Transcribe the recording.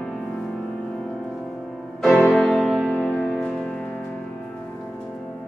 (no speech)